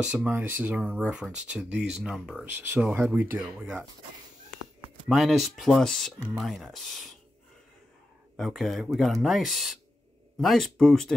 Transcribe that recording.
Plus and minuses are in reference to these numbers. So how'd we do? We got minus, plus, minus. Okay, we got a nice, nice boost.